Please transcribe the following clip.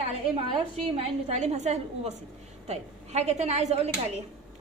على إيه معرفش، مع انه تعليمها سهل وبسيط. طيب حاجة تانية عايزه أقول لك عليها.